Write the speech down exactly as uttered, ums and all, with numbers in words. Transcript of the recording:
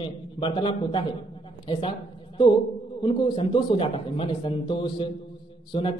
वार्तालाप होता है ऐसा, तो उनको संतोष हो जाता है। मन संतोष सुनत।